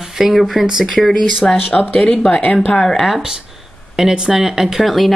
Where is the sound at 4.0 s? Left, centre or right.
Centre.